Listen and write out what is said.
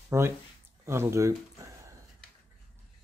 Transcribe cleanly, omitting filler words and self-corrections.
Right, that'll do.